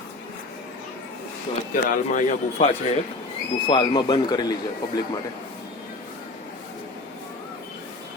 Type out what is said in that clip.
તો અત્યારે હાલમાં અહીંયા ગુફા છે એક. ગુફા હાલમાં બંધ કરેલી છે પબ્લિક માટે.